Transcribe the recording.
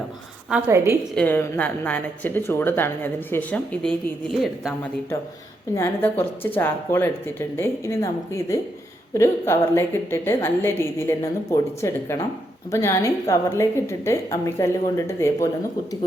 ആ കരി നനച്ചിട്ട് ചൂട് തണിഞ്ഞതിന് ശേഷം ഇതേ രീതിയിൽ എടുത്താൽ മതി കേട്ടോ. അപ്പം ഞാനിതാ കുറച്ച് ചാർക്കോൾ എടുത്തിട്ടുണ്ട്. ഇനി നമുക്ക് ഇത് ഒരു കവറിലേക്ക് ഇട്ടിട്ട് നല്ല രീതിയിൽ തന്നെ ഒന്ന് പൊടിച്ചെടുക്കണം. അപ്പോൾ ഞാൻ കവറിലേക്ക് ഇട്ടിട്ട് അമ്മിക്കല്ല് കൊണ്ടിട്ട് ഇതേപോലെ ഒന്ന് കുത്തി.